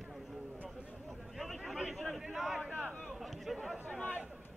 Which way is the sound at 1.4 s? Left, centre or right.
Centre.